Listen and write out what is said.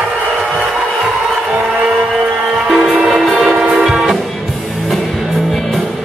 (no speech)